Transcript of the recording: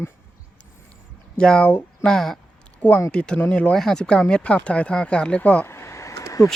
ยาวหน้ากว้างติดถนนนี่159 เมตร ภาพถ่ายทางอากาศแล้วก็ รูป